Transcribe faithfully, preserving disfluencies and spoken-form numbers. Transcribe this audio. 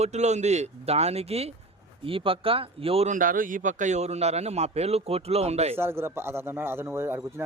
కోర్టులో ఉంది. దానికి ఈ పక్క ఎవరుండారు, ఈ పక్క ఎవరుండారు అని మా పేర్లు కోర్టులో ఉన్నాయి. సార్ గురప్ప అతను అతను అడిగి వచ్చిన.